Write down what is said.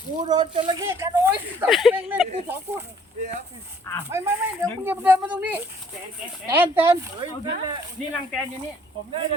กูโดนจระเข้กัดโอ้ยแม่งเล่นกูสองตัว ไม่ไม่ไม่เดี๋ยวมึงอย่าเดินมาตรงนี้ แตนแตน นี่รังแตนอยู่นี่ ผมได้